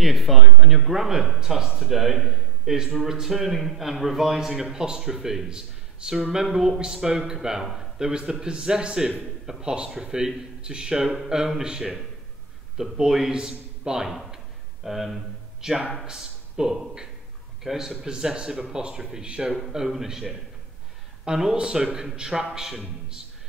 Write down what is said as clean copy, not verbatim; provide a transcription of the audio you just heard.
Year 5, and your grammar task today is we're returning and revising apostrophes. So remember what we spoke about. There was the possessive apostrophe to show ownership. The boy's bike, Jack's book. Okay, so possessive apostrophe, show ownership. And also contractions.